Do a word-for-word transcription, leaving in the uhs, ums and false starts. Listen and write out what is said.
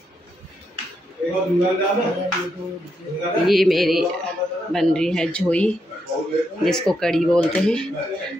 ये मेरी बन रही है झोई, जिसको कड़ी बोलते हैं।